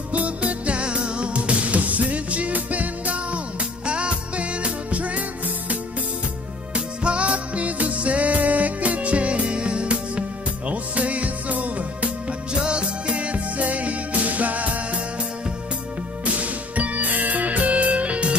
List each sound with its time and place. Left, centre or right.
0.1 s music: right
6.7 s music: right
16.3 s music: right